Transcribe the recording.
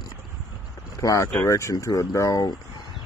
Apply correction to a dog.